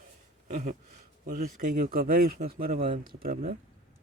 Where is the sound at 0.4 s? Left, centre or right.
Right.